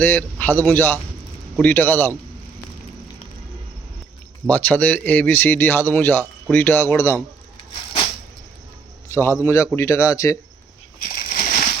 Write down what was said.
হাত মোজা 20 টাকা দাম। বাচ্চাদের ABCD হাত মোজা 20 টাকা করে দাম। সব হাত মোজা 20 টাকা আছে।